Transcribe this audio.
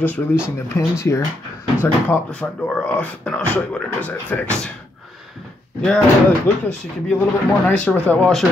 Just releasing the pins here so I can pop the front door off, and I'll show you what it is I fixed. Yeah, like Lucas, you can be a little bit more nicer with that washer.